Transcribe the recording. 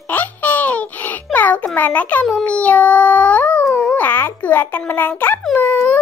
Hehe, mau kemana kamu, Mio? Aku akan menangkapmu.